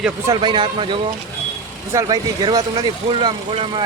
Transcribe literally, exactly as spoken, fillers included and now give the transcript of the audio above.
જો કુશાલભાઈના હાથમાં જોવો, કુશાલભાઈથી જરવાતું નથી, ફૂલ આમ ગોળામાં.